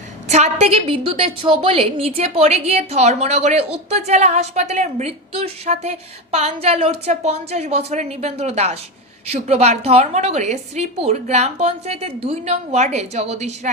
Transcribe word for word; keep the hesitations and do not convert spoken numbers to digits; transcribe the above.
ছাদ থেকে বিদ্যুতের ছোবলে নিচে পড়ে গিয়ে ধর্মনগরে উত্তর জেলা হাসপাতালের মৃত্যুর সাথে পাঞ্জা লড়ছে পঞ্চাশ বছরের নিবেন্দ্র দাস। শুক্রবার ধর্মনগরে শ্রীপুর গ্রাম পঞ্চায়েতের দুই নং ওয়ার্ডে জগদীশ রায়।